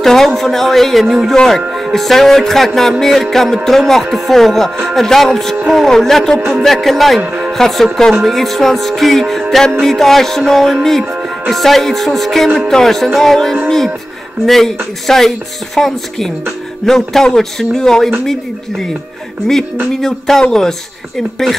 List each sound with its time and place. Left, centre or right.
0.0 s speech: centre
1.8 s music: centre
7.2 s speech: right
7.5 s music: centre
16.8 s speech: centre
18.2 s music: centre
19.4 s speech: centre